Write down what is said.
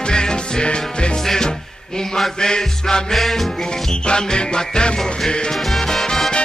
Vencer, vencer, uma vez Flamengo, Flamengo até morrer.